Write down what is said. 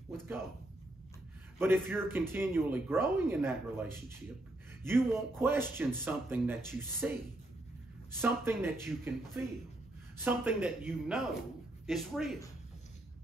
With gold. But if you're continually growing in that relationship, you won't question something that you see, something that you can feel, something that you know is real.